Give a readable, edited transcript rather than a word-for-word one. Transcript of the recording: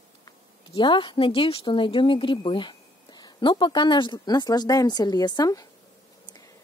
Я надеюсь, что найдем и грибы. Но пока наслаждаемся лесом.